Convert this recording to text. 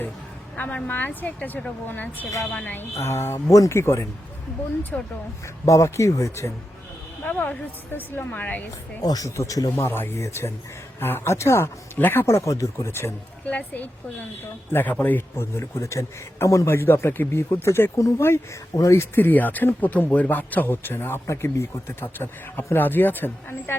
আমার মা আছে, একটা ছোট বোন আছে, বাবা নাই। বোন কি করেন? বোন ছোট। বাবা কি হয়েছেন? বাবা অসুস্থ ছিল, মারা গেছে। অসুস্থ ছিল, মারা গিয়েছেন। আচ্ছা, লেখাপড়া কতদূর করেছেন? ক্লাস 8 পর্যন্ত। লেখাপড়া 8 পর্যন্ত করেছেন। এমন ভাই যদি আপনাকে বিয়ে করতে চায়, কোনো ভাই, ওনার স্ত্রী আছেন, প্রথম বউয়ের বাচ্চা হচ্ছে না, আপনাকে বিয়ে করতে চাচ্ছেন, আপনি রাজি আছেন? আমি তার।